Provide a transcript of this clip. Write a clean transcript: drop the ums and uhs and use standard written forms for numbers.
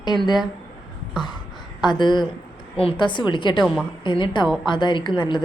എന്താ? അത് മുംതാസ് വിളിക്കട്ടെ ഉമ്മ, എന്നിട്ടാവും, അതായിരിക്കും നല്ലത്.